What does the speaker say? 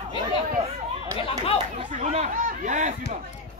Yes, Ivan.